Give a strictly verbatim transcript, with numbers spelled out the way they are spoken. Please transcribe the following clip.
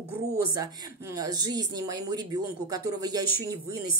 Угроза жизни моему ребенку, которого я еще не выносила.